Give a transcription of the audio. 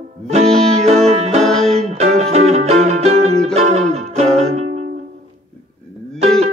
We don't mind, 'cause we've been doing it all the time. We